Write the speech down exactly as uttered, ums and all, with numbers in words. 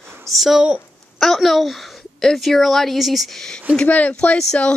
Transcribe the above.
So, I don't know if you're allowed to use these in competitive play, so.